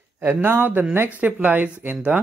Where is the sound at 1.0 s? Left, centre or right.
Right.